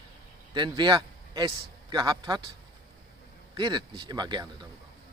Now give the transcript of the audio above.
Denn wer es gehabt hat, redet nicht immer gerne darüber.